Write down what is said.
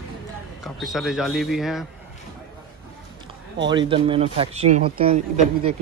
काफ़ी सारे जाली भी हैं और इधर मैन्युफैक्चरिंग होते हैं, इधर भी देख।